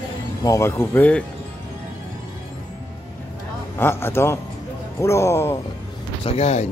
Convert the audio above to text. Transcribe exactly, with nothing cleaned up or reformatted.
Bon, on va couper. Ah, attends. Oh là, ça gagne.